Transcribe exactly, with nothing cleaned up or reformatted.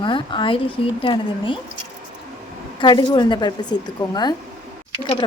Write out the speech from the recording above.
Oil heat ஆனதுமே கடுகு, உளுந்த பருப்பு சேர்த்துக்கோங்க. அதுக்கப்புறம்.